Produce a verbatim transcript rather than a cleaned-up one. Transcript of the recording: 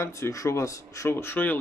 Що вас, що, що я.